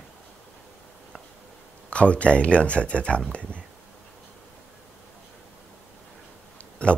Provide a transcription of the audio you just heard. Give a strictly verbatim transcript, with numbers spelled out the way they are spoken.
เข้าใจเรื่องสัจธรรมทีนี้ เรา